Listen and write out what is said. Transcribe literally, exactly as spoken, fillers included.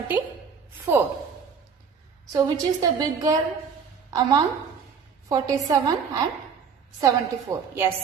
Four. So which is the bigger among forty-seven and seventy-four? Yes.